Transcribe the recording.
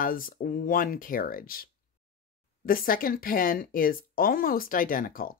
Has one carriage. The second pen is almost identical.